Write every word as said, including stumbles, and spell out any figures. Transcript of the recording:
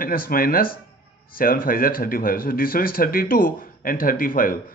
Minus minus seven five are thirty five. So this one is thirty two and thirty five.